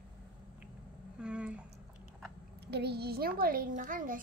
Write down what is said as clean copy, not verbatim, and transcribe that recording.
Geriginya boleh dimakan gak?